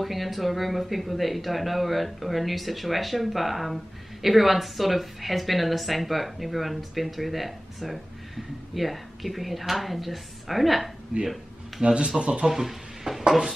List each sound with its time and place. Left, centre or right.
0.0 s speech: centre
11.1 s speech: centre
12.4 s a sound: centre